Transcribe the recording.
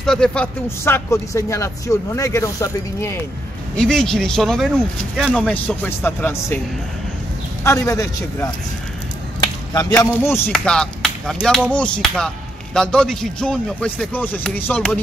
State fatte un sacco di segnalazioni, non è che non sapevi niente. I vigili sono venuti e hanno messo questa transenna. Arrivederci e grazie. Cambiamo musica, cambiamo musica. Dal 12 giugno queste cose si risolvono.